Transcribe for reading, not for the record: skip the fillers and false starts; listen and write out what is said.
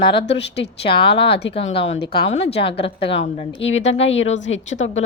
నరదృష్టి చాలా అధికంగా ఉంది. కావున జాగ్రత్తగా ఉండండి. ఈ విధంగా ఈరోజు హెచ్చు తగ్గుల.